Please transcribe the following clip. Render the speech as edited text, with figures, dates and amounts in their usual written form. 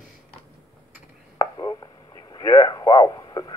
Yeah, wow.